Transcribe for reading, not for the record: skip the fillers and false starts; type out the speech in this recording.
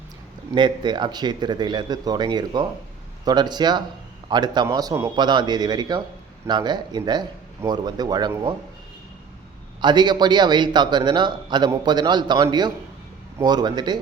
நேற்று அக்ஷய திருதியிலேருந்து தொடங்கியிருக்கோம். தொடர்ச்சியாக அடுத்த மாதம் 30ஆம் தேதி வரைக்கும் நாங்கள் இந்த மோர் வந்து வழங்குவோம். அதிகப்படியாக வெயில் தாக்கம் இருந்ததுன்னா அந்த 30 நாள் தாண்டியும் மோர் வந்துட்டு.